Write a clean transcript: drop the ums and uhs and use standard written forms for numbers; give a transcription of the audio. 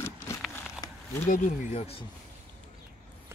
Burada durmayacaksın.